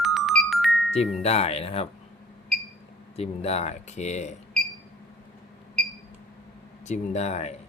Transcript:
จิ้มได้นะครับ จิ้มได้ โอเค จิ้มได้